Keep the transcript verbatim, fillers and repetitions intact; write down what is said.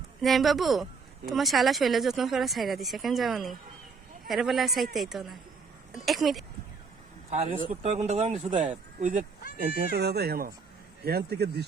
জামাই বাবু, তোমার শালা শৈল যত্ন করা ছাইরা দিছে কেন যাওনি? এর বলে আর চাইতেই তো না। এক মিনিট। আর স্কুটটা কোনটা জানেন শুধু ওই যে এন্টিনাটা দাদা হেন হেন থেকে।